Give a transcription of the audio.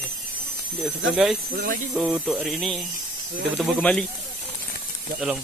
Dia suka guys. So untuk hari ini kita bertemu kembali dalam.